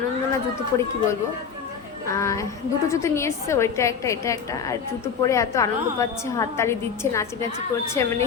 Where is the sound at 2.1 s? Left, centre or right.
Centre.